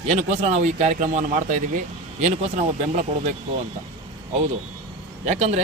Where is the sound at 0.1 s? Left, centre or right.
Right.